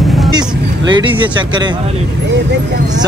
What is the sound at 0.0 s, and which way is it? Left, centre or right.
Vehicle, centre.